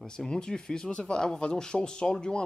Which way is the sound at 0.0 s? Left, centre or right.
Centre.